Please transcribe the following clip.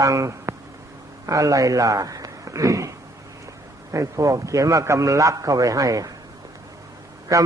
ง อะไรล่ะ ให้พวกเขียนว่ากำลักเข้าไปให้